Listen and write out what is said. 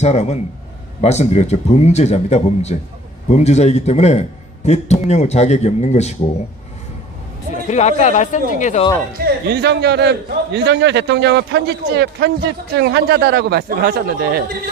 사람은 말씀드렸죠. 범죄자입니다. 범죄. 범죄자이기 때문에 대통령의 자격이 없는 것이고. 그리고 아까 말씀 중에서 윤석열 대통령은 편집증 환자다라고 말씀을 하셨는데.